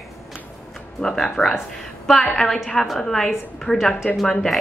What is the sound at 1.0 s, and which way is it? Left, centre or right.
Speech, centre.